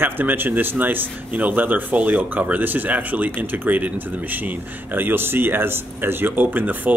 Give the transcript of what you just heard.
I have to mention this nice, you know, leather folio cover. This is actually integrated into the machine. You'll see as you open the